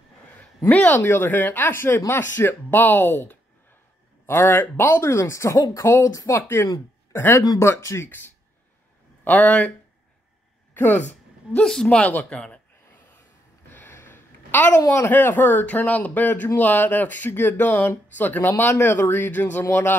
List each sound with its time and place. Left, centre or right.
0.7 s speech: centre; by 5.9 s left
5.9 s speech: left
6.1 s speech: left; by 9.7 s centre
10.7 s a woman's voice: left
11.5 s a woman's voice: centre
13.7 s a sound: left
15.0 s speech: left